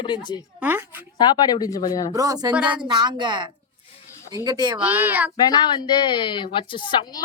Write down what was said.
எப்படி இருந்துச்சு சாப்பாடு? எப்படி இருந்துச்சு மதியானம்? ப்ரோ, செஞ்சது நாங்க, எங்கிட்டே வா. வேணா வந்து வச்சு செம்ம.